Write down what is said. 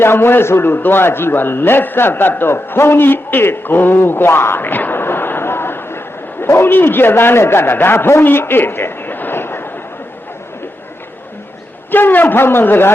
ကြံမွဲဆိုလို့သွားကြည့်ပါလက်ဆက်တတ်တော့ဘုန်းကြီးအစ်ကိုကွာတဲ့ဘုန်းကြီးကြက်သားနဲ့ကတ်တာဒါဘုန်းကြီးအစ်တဲ့ကြံ့ကြံ့ဖန်ဖန်စကား။